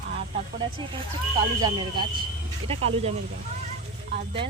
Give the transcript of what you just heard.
আর তারপরে আছে এটা হচ্ছে কালো জামের গাছ, এটা কালো জামের গাছ। আর দেন।